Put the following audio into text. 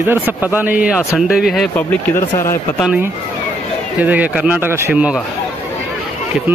इधर से पता नहीं, आज संडे भी है, पब्लिक किधर से आ रहा है पता नहीं। ये देखिए कर्नाटका शिमोगा कितना।